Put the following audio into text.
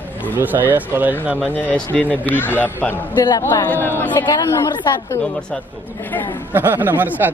Dulu saya sekolahnya namanya SD Negeri 8. 8. Sekarang nomor 1. Nomor 1. Nomor 1.